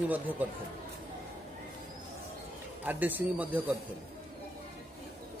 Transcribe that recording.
ମଧ୍ୟ କରିଥିଲେ, RD Singh ମଧ୍ୟ କରିଥିଲେ।